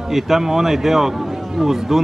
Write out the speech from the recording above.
I tamo onaj deo uz Dunav.